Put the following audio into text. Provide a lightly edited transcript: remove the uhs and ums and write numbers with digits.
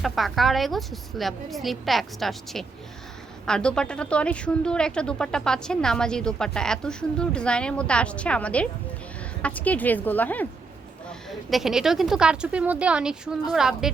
পাকা 2.5 গজ, স্লিপটা এক্সট্রা আসছে। আর দোপাট্টাটা তো অনেক সুন্দর একটা দোপাট্টা পাচ্ছেন, নামাজি দোপাট্টা, এত সুন্দর ডিজাইনের মধ্যে আসছে আমাদের আজকে ড্রেসগুলো। হ্যাঁ দেখেন, এটাও কিন্তু কারচুপির মধ্যে অনেক সুন্দর আপডেট।